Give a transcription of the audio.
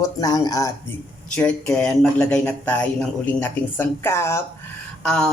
Na ang ating chicken. Maglagay na tayo ng uling nating sangkap.